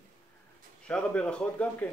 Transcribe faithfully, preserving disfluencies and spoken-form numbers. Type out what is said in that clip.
שאר הברכות גם כן.